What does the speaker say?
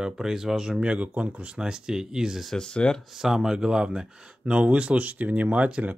Произвожу мега-конкурс снастей из СССР. Самое главное, но выслушайте внимательно.